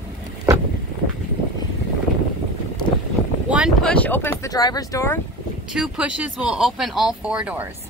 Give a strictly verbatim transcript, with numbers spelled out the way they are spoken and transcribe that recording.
One push opens the driver's door. Two pushes will open all four doors.